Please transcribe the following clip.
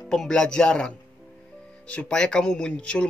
Pembelajaran supaya kamu muncul.